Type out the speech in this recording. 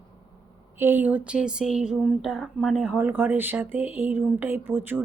এই হচ্ছে সেই রুমটা, মানে হল ঘরের সাথে এই রুমটাই প্রচুর।